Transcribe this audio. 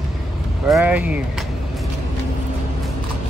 Right here.